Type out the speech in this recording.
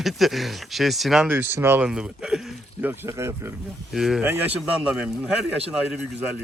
Bitti. Şey, Sinan da üstüne alındı bu. Yok, şaka yapıyorum ya. İyi. Ben yaşımdan da memnunum. Her yaşın ayrı bir güzelliği.